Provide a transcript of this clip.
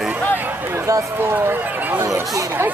It was us four, one other kid.